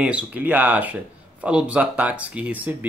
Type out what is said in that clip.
O que ele acha, falou dos ataques que recebeu.